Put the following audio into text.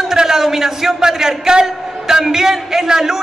Contra la dominación patriarcal también es la lucha.